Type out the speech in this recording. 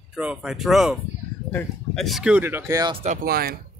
Drove. I drove. I scooted, okay? I'll stop lying.